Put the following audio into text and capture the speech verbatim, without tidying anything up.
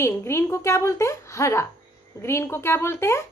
Green को क्या बोलते हैं? हरा। ग्रीन को क्या बोलते हैं?